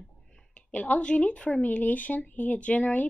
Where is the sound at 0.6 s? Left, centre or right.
Left.